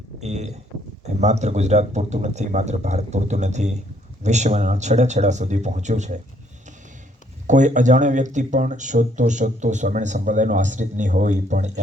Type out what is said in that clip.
એ માત્ર ગુજરાત પૂરતું નથી, માત્ર ભારત પૂરતું નથી, વિશ્વના છેડા છેડા સુધી પહોંચ્યું છે. કોઈ અજાણ્યો વ્યક્તિ પણ શોધતો શોધતો સ્વામિનારાયણ સંપ્રદાયનો આશ્રિત નહીં હોય પણ.